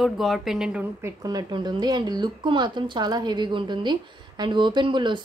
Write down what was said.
God pendant పెట్టుకున్నట్టు ఉంటుంది. And look మాత్రం చాలా హెవీగా ఉంటుంది. And open bull.